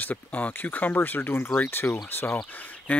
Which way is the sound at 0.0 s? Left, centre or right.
Left.